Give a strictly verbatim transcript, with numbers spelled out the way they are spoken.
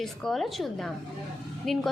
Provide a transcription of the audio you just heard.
చేసుకోవాలో చూద్దాం. దీనికోసం.